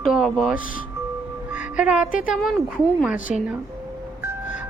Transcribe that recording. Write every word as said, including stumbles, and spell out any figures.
অবশ, রাতে তেমন ঘুম আসে না।